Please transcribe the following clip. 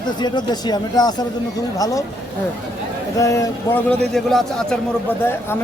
এটা দেশি আম, এটা আচারের জন্য খুবই ভালো। হ্যাঁ, এটা বড়গুলো দিয়ে যেগুলো আচার মোরব্বা দেয়।